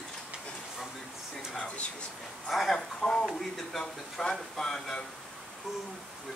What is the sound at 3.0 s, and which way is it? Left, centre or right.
Speech, centre.